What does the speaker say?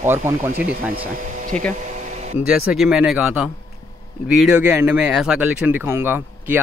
और कौन कौन सी डिज़ाइंस हैं। ठीक है, जैसे कि मैंने कहा था वीडियो के एंड में ऐसा कलेक्शन दिखाऊंगा कि।